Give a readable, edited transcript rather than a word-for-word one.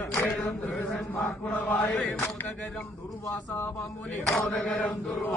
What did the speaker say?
മോദകരം ദുർവാസാവാമുനി. മോദകരം.